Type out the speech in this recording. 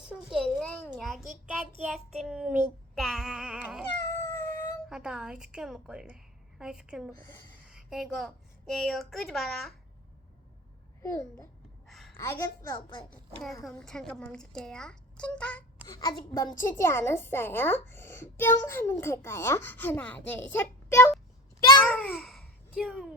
소개는 여기까지였습니다. 아, 나 아이스크림 먹을래. 아이스크림 먹을래. 야, 이거 끄지 마라. 싫은데? 알겠어, 오빠. 자, 그럼 잠깐 멈출게요. 잠깐. 아직 멈추지 않았어요. 뿅 하면 갈까요? 하나, 둘, 셋, 뿅! 뿅! 뿅!